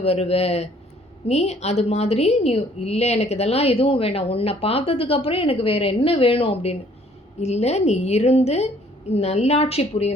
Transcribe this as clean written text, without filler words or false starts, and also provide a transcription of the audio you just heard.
வருவ. நீ அது மாதிரி நீ இல்லை எனக்கு இதெல்லாம் எதுவும் வேண்டாம், உன்னை பார்த்ததுக்கப்புறம் எனக்கு வேறு என்ன வேணும் அப்படின்னு. இல்லை, நீ இருந்து நல்லாட்சி புரியணும்.